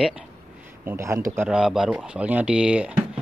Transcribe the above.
Mudahan tukar baru, soalnya di.